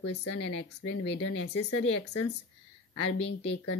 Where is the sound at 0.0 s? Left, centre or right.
Left.